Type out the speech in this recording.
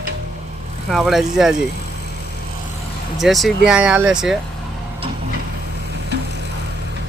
આપણા જીજાજી. જેસીબી અહીંયા હાલે છે.